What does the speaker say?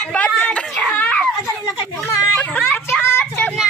Dali lang kayo.